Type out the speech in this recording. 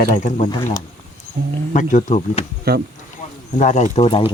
ได้ทั้งบนทั้งล่าง มาจุดธูปอยู่นี่ ครับ มันว่าได้ตัวใด